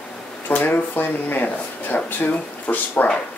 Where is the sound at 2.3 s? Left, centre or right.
Left.